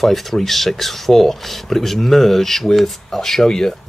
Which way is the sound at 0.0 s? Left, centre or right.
Centre.